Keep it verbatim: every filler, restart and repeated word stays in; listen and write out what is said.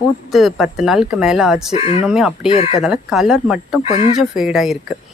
பூத்து பத்து நாளுக்கு மேலே ஆச்சு, இன்னுமே அப்படியே இருக்கிறதுனால கலர் மட்டும் கொஞ்சம் ஃபேடாக இருக்குது.